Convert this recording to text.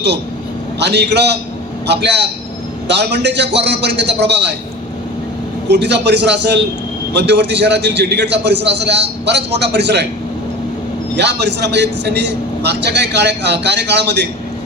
होतो आणि इकडं आपल्या दाळमंडीच्या कॉर्नरपर्यंत त्याचा प्रभाग आहे. कोठीचा परिसर असेल, मध्यवर्ती शहरातील जेटीगेटचा परिसर असेल, हा बराच मोठा परिसर आहे. या परिसरामध्ये त्यांनी मागच्या काही कार्यकाळामध्ये.